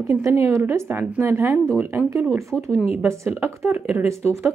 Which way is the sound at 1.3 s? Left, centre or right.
Right.